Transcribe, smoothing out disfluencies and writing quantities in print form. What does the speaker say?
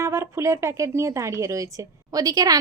আবার ফুলের প্যাকেট নিয়ে দাঁড়িয়ে রয়েছে। ওদিকে।